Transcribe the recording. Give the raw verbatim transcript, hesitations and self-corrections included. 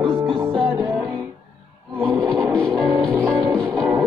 Harus kusadari.